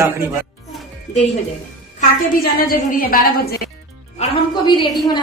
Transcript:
आखिरी बार। देरी हो जाएगा, खा के भी जाना जरूरी है, 12 बजे, और हमको भी रेडी होना।